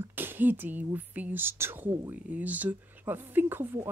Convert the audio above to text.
kiddie with these toys. Like, think of what